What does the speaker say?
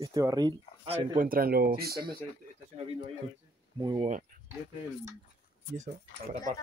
Este barril se encuentra en los... Sí, también se estaciona vino ahí a veces. Muy bueno. Y este es el... ¿Y eso? Para tapar.